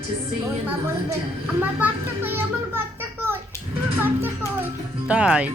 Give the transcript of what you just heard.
ওর মা বলবে, আমার বাচ্চা কই, আমার বাচ্চা কই, আমার বাচ্চা কই? তাই?